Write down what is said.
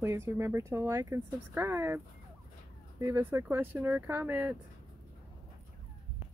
Please remember to like and subscribe. Leave us a question or a comment.